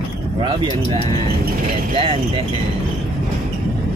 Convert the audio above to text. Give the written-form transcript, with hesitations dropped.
Grabe ang daan. Kaya dahan-dahan.